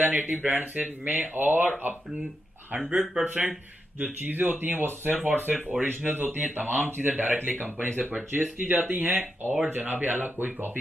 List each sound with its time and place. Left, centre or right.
0.0 s speech: right
2.8 s speech: centre
4.0 s speech: right